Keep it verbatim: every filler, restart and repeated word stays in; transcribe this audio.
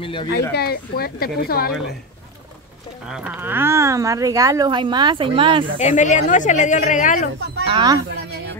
Ahí te, te puso algo. Ah, más regalos, hay más, hay más. Emily anoche le dio el regalo. Ah.